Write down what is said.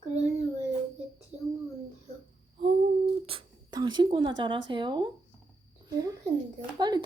그러니 왜 여기 튀어나온대요? 어우, 참, 당신 거나 잘하세요. 이렇게 했는데요? 빨리.